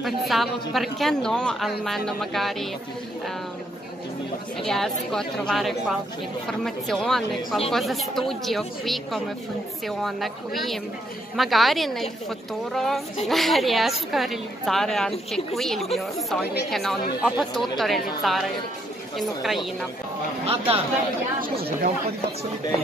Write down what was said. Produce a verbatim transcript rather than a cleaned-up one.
Pensavo perché no, almeno magari ehm, riesco a trovare qualche informazione, qualcosa studio qui, come funziona qui. Magari nel futuro riesco a realizzare anche qui il mio sogno che non ho potuto realizzare in Ucraina. Scusa, abbiamo un po' di fazzoletti.